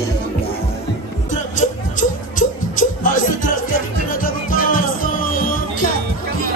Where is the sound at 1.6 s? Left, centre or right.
Left.